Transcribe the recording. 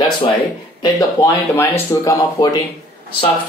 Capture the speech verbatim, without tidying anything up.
That's why take the point minus two comma fourteen. Substitute.